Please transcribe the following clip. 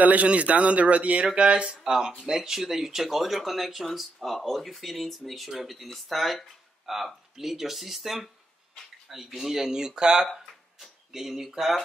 Installation is done on the radiator, guys. Make sure that you check all your connections, all your fittings, make sure everything is tight. Bleed your system. If you need a new cap, get a new cap.